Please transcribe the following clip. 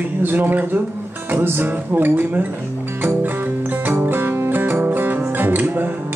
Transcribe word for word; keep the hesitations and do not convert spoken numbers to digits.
Une emmerdeuse, oui mais, oui mais.